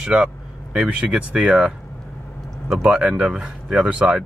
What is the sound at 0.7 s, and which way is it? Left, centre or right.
Speech, right.